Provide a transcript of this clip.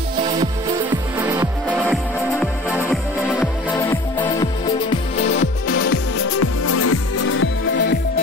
(no speech)